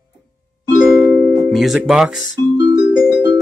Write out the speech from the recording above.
Music box.